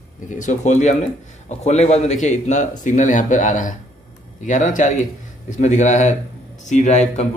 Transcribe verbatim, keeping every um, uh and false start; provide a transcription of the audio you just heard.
देखिए इसको खोल दिया हमने और खोलने के बाद में देखिए इतना सिग्नल यहाँ पर आ रहा है, देखिए आ रहा है ना चार, ये इसमें दिख रहा है C drive, computer.